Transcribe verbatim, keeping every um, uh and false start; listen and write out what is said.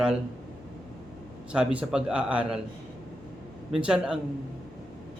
Sabi sa pag-aaral, minsan ang